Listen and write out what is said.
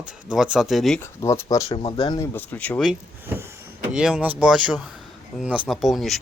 20 рік, 21 модельний, безключовий. Є у нас, бачу. Він у нас на повній.